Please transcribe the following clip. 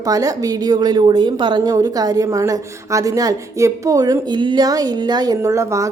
പല വീഡിയോകളിലൂടെയും പറഞ്ഞ ഒരു കാര്യമാണ്. അതിനാൽ എപ്പോഴും ഇല്ല ഇല്ല എന്നുള്ള വാക്ക്.